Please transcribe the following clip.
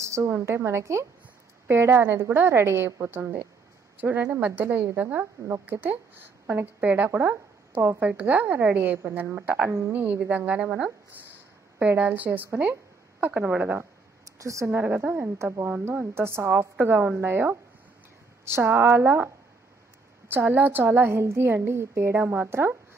ఉంటే మనకి పేడ అనేది కూడా రెడీ అయిపోతుంది. చూడండి, మధ్యలో ఈ విధంగా నొక్కితే మనకి పేడ కూడా పర్ఫెక్ట్గా రెడీ అయిపోయింది అనమాట. అన్నీ ఈ విధంగానే మనం పేడాలు చేసుకుని పక్కన పెడదాం. చూస్తున్నారు కదా ఎంత బాగుందో, ఎంత సాఫ్ట్గా ఉన్నాయో. చాలా చాలా చాలా హెల్తీ అండి ఈ పేడ మాత్రం.